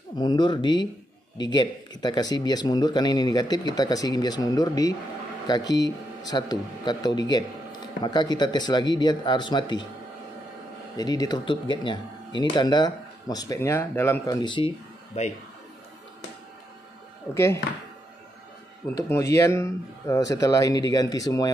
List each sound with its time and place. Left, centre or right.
0.2 s speech: centre
11.0 s speech: centre
17.3 s speech: centre
18.9 s speech: centre